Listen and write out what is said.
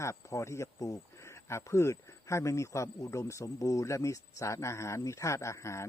พพอที่จะปลูก พืชให้มันมีความอุดมสมบูรณ์และมีสารอาหารมีธาตุอาหาร